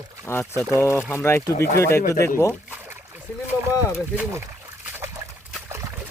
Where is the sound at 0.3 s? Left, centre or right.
Left.